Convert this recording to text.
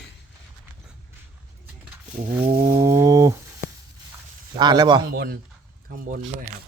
โอ้โห สะอาดแล้วบ่ ข้างบน ข้างบนด้วยครับ